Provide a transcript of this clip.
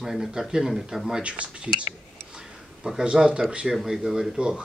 Моими картинами, там мальчик с птицей. Показал так всем и говорит: о,